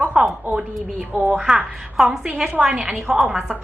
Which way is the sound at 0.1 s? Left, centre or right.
Centre.